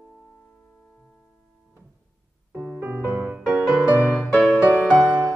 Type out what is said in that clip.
(no speech)